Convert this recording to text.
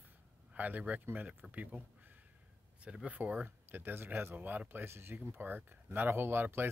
Highly recommend it for people. Said it before, the desert has a lot of places you can park. Not a whole lot of places.